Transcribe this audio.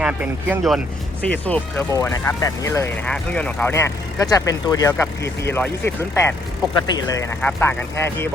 งานเป็นเครื่องยนต์ 4 สูบเทอร์โบนะครับแบบนี้เลยนะฮะเครื่องยนต์ของเขาเนี่ยก็จะเป็นตัวเดียวกับ PC 120 รุ่น 8 ปกติเลยนะครับต่างกันแค่ที่